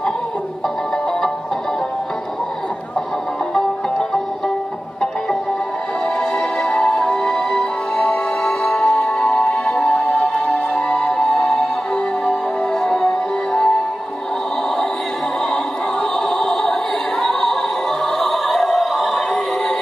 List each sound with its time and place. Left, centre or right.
6.6 s music: centre
12.8 s music: centre
15.5 s music: centre